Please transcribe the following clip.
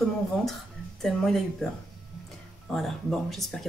Mon ventre, tellement il a eu peur. Voilà, bon, j'espère qu'il